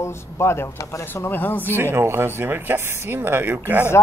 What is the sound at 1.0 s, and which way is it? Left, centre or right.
Speech, left.